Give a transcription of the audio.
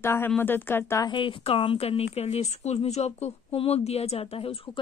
मदद करता है काम करने के लिए। स्कूल में जो आपको होमवर्क दिया जाता है उसको।